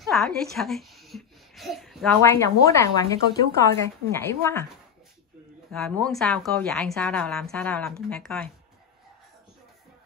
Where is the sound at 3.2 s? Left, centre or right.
Right.